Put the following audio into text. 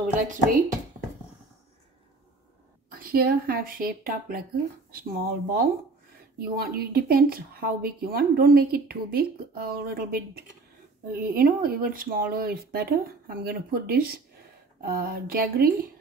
Let's wait. Here I've shaped up like a small ball. You depends how big you want. Don't make it too big, a little bit, you know, even smaller is better. I'm going to put this jaggery.